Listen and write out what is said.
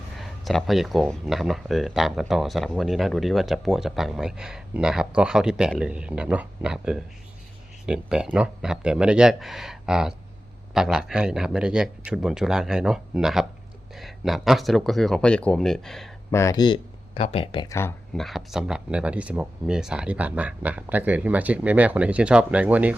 สำหรับพ่อใหญ่โกมนะครับเนาะเออตามกันต่อสำหรับงวดนี้นะดูดิว่าจะปั้วจะปังไหมนะครับ ก็เข้าที่ 8 เลยนะครับเนาะนะครับเออ เด่น8เนาะนะครับแต่ไม่ได้แยก ปักหลักให้นะครับ ไม่ได้แยกชุดบนชุดล่างให้เนาะนะครับ นะครับอ่ะสรุปก็คือของพ่อใหญ่โกมนี่ มาที่ 9889 นะครับสำหรับในวันที่ 16 เมษายนที่ผ่านมานะครับ ถ้าเกิดที่มาชิกแม่ๆคนไหนที่ชื่นชอบในงวดนี้